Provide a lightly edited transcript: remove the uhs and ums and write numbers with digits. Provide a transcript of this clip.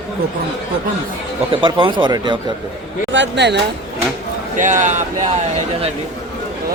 Okay, performance variety. Okay. बात नाही ना. हां. त्या आपल्या ह्याच्यासाठी.